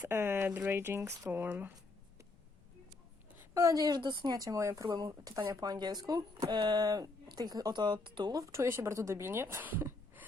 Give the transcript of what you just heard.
The Raging Storm. Mam nadzieję, że doceniacie moją próbę czytania po angielsku tych oto tytułów. Czuję się bardzo debilnie.